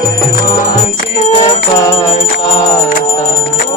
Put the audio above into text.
वांछित फल पाता।